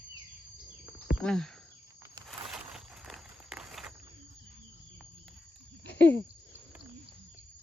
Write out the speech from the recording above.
หนึ่ง